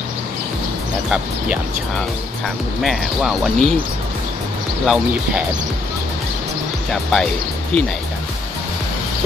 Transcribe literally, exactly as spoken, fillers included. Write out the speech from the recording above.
นะครับยามเช้าถามคุณแม่ว่าวันนี้ เรามีแผน จะไปที่ไหนกัน